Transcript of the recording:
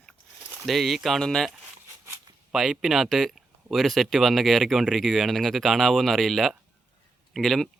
ദേ ഈ കാണുന്ന പൈപ്പിനകത്ത് ഒരു സെറ്റ് വന്ന് കയറിക്കൊണ്ടിരിക്കുകയാണ്. നിങ്ങൾക്ക് കാണാവോന്നറിയില്ല, എങ്കിലും.